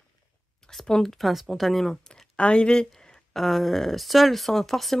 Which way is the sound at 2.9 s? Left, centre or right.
Centre.